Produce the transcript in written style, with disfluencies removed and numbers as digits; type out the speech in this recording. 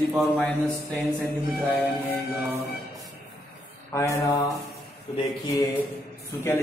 Power -10 centimetre आएगा नहीं आएगा? आया ना? तो देखिए, तो क्या।